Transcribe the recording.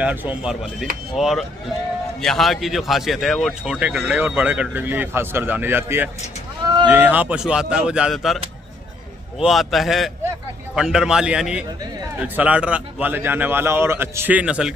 हर सोमवार वाले दिन। और यहाँ की जो खासियत है वो छोटे कटड़े और बड़े कटड़े के लिए खासकर जानी जाती है। जो यहाँ पशु आता है वो ज़्यादातर वो आता है फंडर माल यानी सलाडर वाले जाने वाला और अच्छी नस्ल।